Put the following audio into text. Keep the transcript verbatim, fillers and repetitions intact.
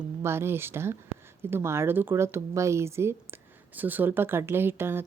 ತುಂಬಾ ಇಷ್ಟ. ಇದು ಮಾಡೋದು ಕೂಡ ತುಂಬ ಈಸಿ. ಸೊ ಸ್ವಲ್ಪ ಕಡಲೆ ಹಿಟ್ಟನ್ನು.